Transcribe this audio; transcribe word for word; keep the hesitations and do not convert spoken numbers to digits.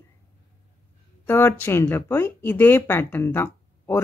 Third செயினில் போய் இதே பேட்டர்ன் தான். ஒரு.